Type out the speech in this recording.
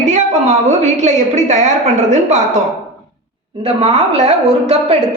இடியாப்ப மாவு வீட்டில் எப்படி தயார் பண்ணுறதுன்னு பார்த்தோம். இந்த மாவில் 1 கப் எடுத்து.